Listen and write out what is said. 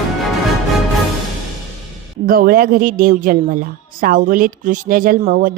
गवळ्या घरी देव जन्मला, सावरोलीत कृष्णजन्म व.